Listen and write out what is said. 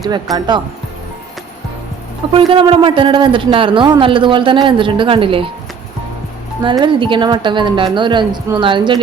വെക്കാം കേട്ടോ. അപ്പോഴേക്കും നമ്മുടെ മട്ടൻ ഇവിടെ വെന്തിട്ടുണ്ടായിരുന്നു. നല്ലതുപോലെ തന്നെ വെന്തിട്ടുണ്ട്, കണ്ടില്ലേ? നല്ല രീതിക്ക് തന്നെ മട്ടൻ വെന്തിട്ടുണ്ടായിരുന്നു. ഒരു 3-4 അടി.